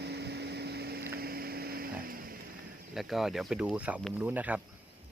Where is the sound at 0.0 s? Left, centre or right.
Right.